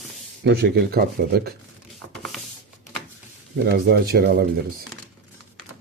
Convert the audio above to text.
Bu şekilde katladık. Biraz daha içeri alabiliriz.